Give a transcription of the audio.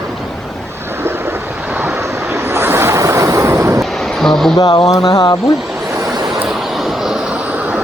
Mga bugao ang nahabol.